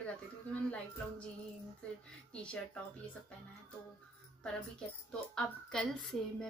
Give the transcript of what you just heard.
जाती थी क्योंकि मैंने life long jeans, T shirt, top ये सब पहना है। तो पर अभी क्या, तो अब कल से मैं।